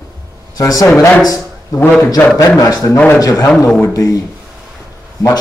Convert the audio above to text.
So I say, without the work of Judd Bednash, the knowledge of Helmnore would be much